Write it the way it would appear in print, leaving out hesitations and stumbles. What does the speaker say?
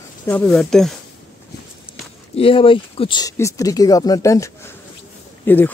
यहाँ पे बैठते हैं। ये है भाई कुछ इस तरीके का अपना टेंट, ये देखो।